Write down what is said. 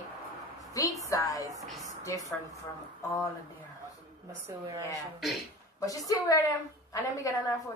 Feet size is different from all of them. But still wear her shoes. But she still wear them, and then bigger than her foot.